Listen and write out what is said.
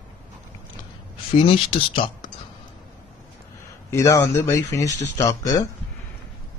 Finished stock. இதான் வந்து by finished stock.